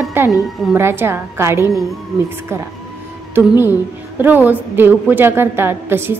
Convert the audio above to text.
करताना उमराच्या काडीने मिक्स करा. तुम्ही रोज देवपूजा करता तशीच.